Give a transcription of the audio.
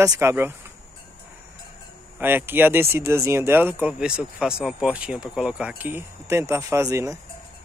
Das cabras, ó. Aí aqui a descidazinha dela, vou ver se eu faço uma portinha para colocar aqui. Vou tentar fazer, né?